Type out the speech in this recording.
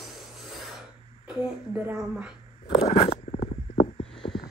Qué drama.